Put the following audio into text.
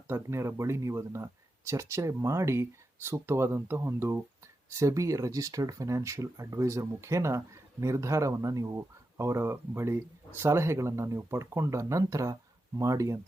ತಜ್ಞರ ಬಳಿ ನೀವು ಅದನ್ನು ಚರ್ಚೆ ಮಾಡಿ, ಸೂಕ್ತವಾದಂಥ ಒಂದು SEBI registered financial adviser ಮುಖೇನ ನಿರ್ಧಾರವನ್ನು ನೀವು ಅವರ ಬಳಿ ಸಲಹೆಗಳನ್ನು ನೀವು ಪಡ್ಕೊಂಡ ನಂತರ ಮಾಡಿ ಅಂತ.